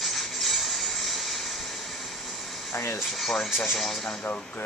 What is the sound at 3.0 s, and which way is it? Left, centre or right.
Speech, centre.